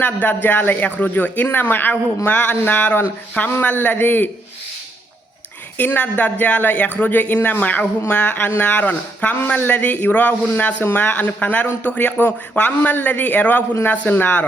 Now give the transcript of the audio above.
দাজ্জাল ইয়াখরুজু ইন্না মাআহু মাআন নারন ফাম্মাল্লাযী ইন্না দাজ্জাল ইয়াখরুজু ইন্না মাআহু মাআন নারন ফাম্মাল্লাযী ইউরাহু নাসু মাআন ফানারুন তুহরিকু ওয়া আম্মাল্লাযী ইয়ারাহু নাসু নার।